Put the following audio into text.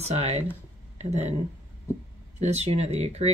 Side, and then this unit that you create.